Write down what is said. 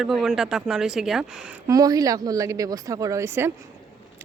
ভবনটাত আপনার অইছে গিয়া মহিলা অকলর লাগি ব্যবস্থা করা অইছে।